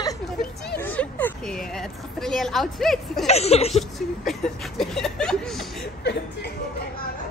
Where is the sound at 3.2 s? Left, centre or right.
Left.